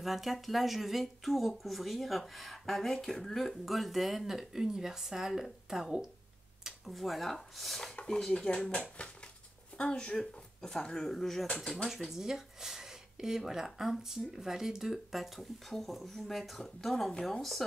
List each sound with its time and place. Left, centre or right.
0.0 s speech: centre
6.9 s speech: centre
7.9 s dishes: left
8.2 s speech: centre
9.8 s speech: left; by 11.9 s centre
12.1 s speech: centre